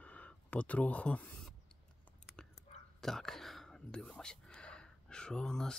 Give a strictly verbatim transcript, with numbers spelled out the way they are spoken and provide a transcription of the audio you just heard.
Потроху. Так, дивимось. Що у нас?